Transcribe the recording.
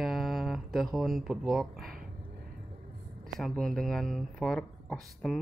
Dahon Boardwalk disambung dengan fork custom.